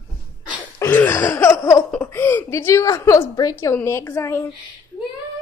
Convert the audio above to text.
Did you almost break your neck, Zion? Yeah.